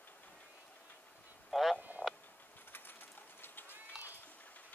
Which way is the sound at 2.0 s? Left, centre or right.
Right.